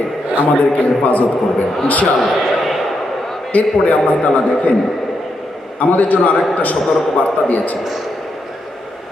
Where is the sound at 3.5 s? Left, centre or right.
Left.